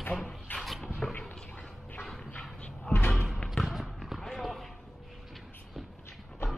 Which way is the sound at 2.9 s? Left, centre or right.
Centre.